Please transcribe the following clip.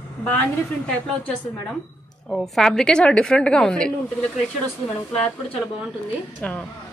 Bandhani print type లో వచ్చేస్తుంది madam. ఓ, ఫ్యాబ్రికే చాలా డిఫరెంట్ గా ఉంది. ఉంటుంది, క్రష్ వస్తుంది మేడం. క్లాత్ కూడా చాలా బాగుంటుంది.